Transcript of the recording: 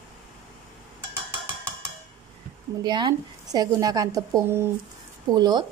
Kemudian saya gunakan tepung pulut.